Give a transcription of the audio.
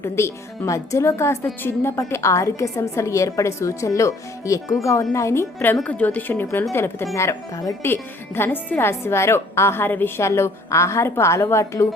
ఉంటుంది. మధ్యలో కాస్త చిన్నపాటి ఆరోగ్య సమస్యలు ఏర్పడే సూచనలు ఎక్కువగా ఉన్నాయని ప్రముఖ జ్యోతిష నిపుణులు తెలుపుతున్నారు. కాబట్టి ధనుస్సు రాశివారు ఆహార విషయాల్లో ఆహారపు అలవాట్లు,